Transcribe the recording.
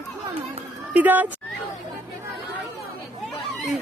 Bir daha.